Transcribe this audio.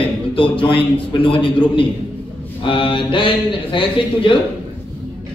Untuk join sepenuhnya group ni. Dan saya rasa itu je.